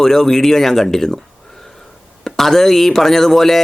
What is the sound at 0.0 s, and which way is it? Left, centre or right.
Speech, centre.